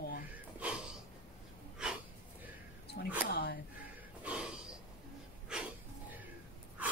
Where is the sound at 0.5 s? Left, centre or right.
Centre.